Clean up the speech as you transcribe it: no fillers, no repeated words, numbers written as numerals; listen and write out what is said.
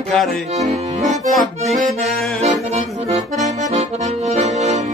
Care nu fac bine.